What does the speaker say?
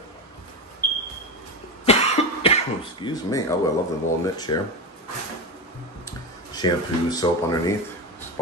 Excuse me. Oh, I love the little niche here. Shampoo, soap underneath.